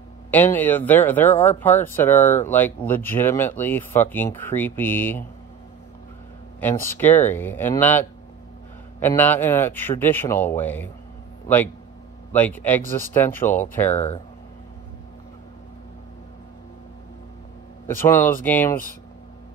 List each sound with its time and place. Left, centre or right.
0.3 s speech: centre
6.6 s a man's voice: centre
13.9 s speech: left
17.8 s speech: centre